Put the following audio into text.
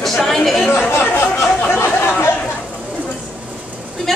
Shine Angel. We met.